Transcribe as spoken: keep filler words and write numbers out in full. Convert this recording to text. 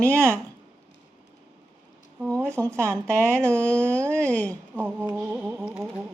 เนี่ย โอ้ยสงสารแต่เลย โอ้โอ้โอ้โอ้โอ้โอ้